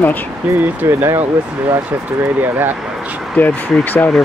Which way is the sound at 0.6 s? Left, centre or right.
Right.